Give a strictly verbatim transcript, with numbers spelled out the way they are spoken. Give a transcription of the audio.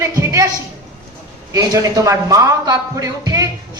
খেটে আসি, এই জন্য তোমার মা কাক ভরে উঠে।